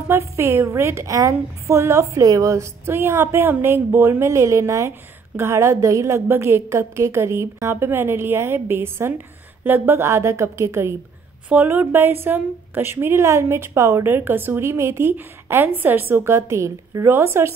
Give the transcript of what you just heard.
My favourite and full of flavours. तो यहाँ पे हमने एक बोल में ले लेना है गाढ़ा दही लगभग 1 कप के करीब। यहाँ पे मैंने लिया है बेसन लगभग आधा कप के करीब, followed by some Kashmiri लाल मिर्च पाउडर, कसूरी मेथी एंड सरसों का तेल। रॉ सरसों।